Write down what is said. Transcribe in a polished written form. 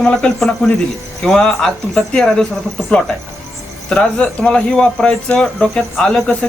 तुम्हाला कल्पना कोणी दिली किंवा आज तुमचा 13 दिवसाचा फक्त प्लॉट आहे, तर आज तुम्हाला ही वापरायचं डोक्यात आलं कसं?